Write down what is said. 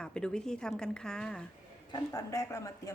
ไปดูวิธีทำกันค่ะ ขั้นตอนแรกเรามาเตรียม